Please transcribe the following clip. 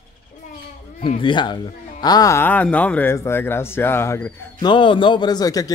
Diablo. Ah, no, hombre, esta desgraciada. No, no, por eso es que aquí.